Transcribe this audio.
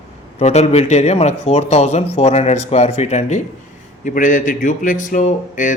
Total built area మనకు 4400 square feet అండి. ఇప్పుడు ఏదైతే డ్యూప్లెక్స్లో.